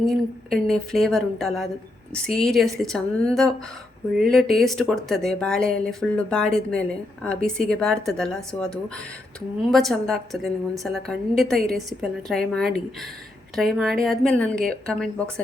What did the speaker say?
ತೆಂಗಿನ ಎಣ್ಣೆ ಫ್ಲೇವರ್ ಉಂಟಲ್ಲ, ಅದು ಸೀರಿಯಸ್ಲಿ ಚಂದ ಒಳ್ಳೆ ಟೇಸ್ಟ್ ಕೊಡ್ತದೆ. ಬಾಳೆ ಎಲೆ ಫುಲ್ಲು ಬಾಡಿದ ಮೇಲೆ ಆ ಬಿಸಿಗೆ ಬಾಡ್ತದಲ್ಲ, ಸೊ ಅದು ತುಂಬ ಚೆಂದ ಆಗ್ತದೆ. ನೀವು ಒಂದು ಸಲ ಖಂಡಿತ ಈ ರೆಸಿಪಿಯನ್ನು ಟ್ರೈ ಮಾಡಿ. ಟ್ರೈ ಮಾಡಿ ಆದಮೇಲೆ ನನಗೆ ಕಮೆಂಟ್ ಬಾಕ್ಸಲ್ಲಿ.